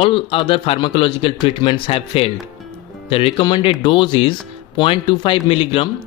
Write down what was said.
All other pharmacological treatments have failed. The recommended dose is 0.25 mg.